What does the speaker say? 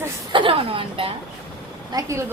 అనమాట. నాకు వీళ్ళు.